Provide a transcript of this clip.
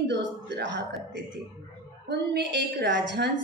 दोस्त रहा करते थे। उनमें एक राजहंस।